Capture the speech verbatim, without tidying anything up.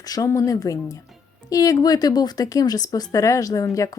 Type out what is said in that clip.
В чому не винні. І якби ти був таким же спостережливим, як